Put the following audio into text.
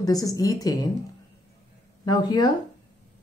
This is ethane. Now here